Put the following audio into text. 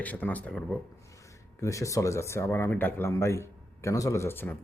একসাথে নাস্তা করব, কিন্তু সে চলে যাচ্ছে। আবার আমি ডাকলাম, ভাই কেন চলে যাচ্ছেন আপনি?